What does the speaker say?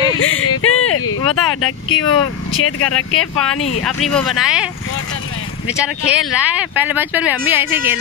बताओ ढक्की वो छेद कर रखे पानी अपनी वो बनाए, बेचारा खेल रहा है। पहले बचपन में हम भी ऐसे खेल।